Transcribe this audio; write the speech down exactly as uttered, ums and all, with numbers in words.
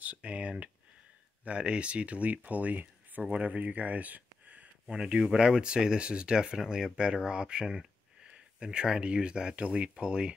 And that A C delete pulley for whatever you guys want to do. But I would say this is definitely a better option than trying to use that delete pulley.